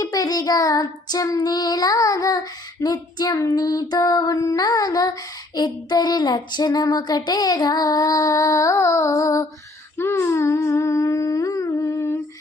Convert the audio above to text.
పెరిగా అచ్చం నీలాగా, నిత్యం నీతో ఉన్నాగా, ఇద్దరి లక్షణం ఒకటేగా.